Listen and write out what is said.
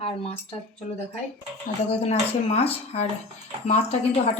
আর মাছটা চলো দেখাই। আর দেখো এখানে আছে মাছ, আর মাছটা কিন্তু হাটে।